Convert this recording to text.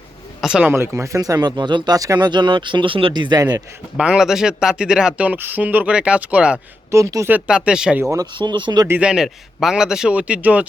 আসসালামু আলাইকুম my friends, আমি মোহাম্মদ মাজল। তো আজকে আপনার জন্য অনেক সুন্দর সুন্দর ডিজাইনের বাংলাদেশের তাঁতিদের হাতে অনেক সুন্দর করে কাজ করা তন্তুসের তাঁতের শাড়ি, অনেক সুন্দর সুন্দর ডিজাইনের বাংলাদেশের ঐতিহ্য।